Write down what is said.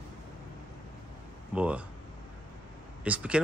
Boa. Esse pequeno